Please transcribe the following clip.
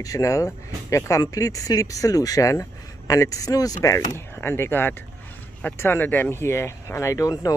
Original, your complete sleep solution, and it's Snoozberry, and they got a ton of them here, and I don't know